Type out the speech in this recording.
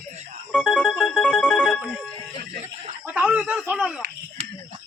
அது அவளுக்கு தானே சொன்னாங்க.